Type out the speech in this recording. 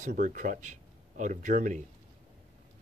Crutch out of Germany.